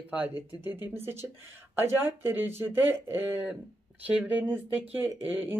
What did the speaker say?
İfade etti dediğimiz için acayip derecede çevrenizdeki.